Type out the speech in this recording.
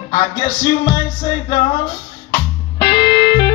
I guess you might say, darling.